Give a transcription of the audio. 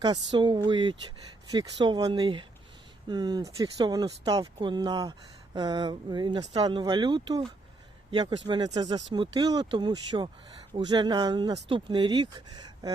Скасовують фіксовану ставку на іностранну валюту. Якось мене це засмутило, тому що вже на наступний рік.